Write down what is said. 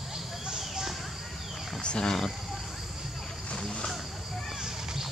អប្សរាអត់។